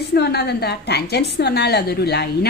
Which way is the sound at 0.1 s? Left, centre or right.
Left.